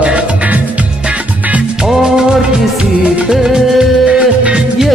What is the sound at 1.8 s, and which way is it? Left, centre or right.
Music, right.